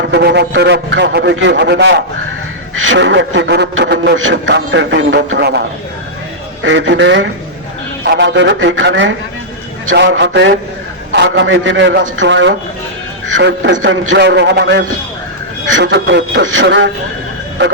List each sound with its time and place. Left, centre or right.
0.0 s a man's voice: right